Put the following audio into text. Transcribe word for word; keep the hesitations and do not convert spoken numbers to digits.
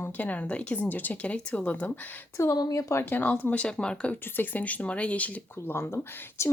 Kenarında iki zincir çekerek tığladım. Tığlamamı yaparken Altınbaşak marka üç yüz seksen üç numara yeşil ip kullandım.